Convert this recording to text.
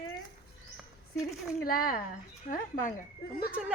சிரிக்கிறீங்களா? வாங்க. ரொம்ப.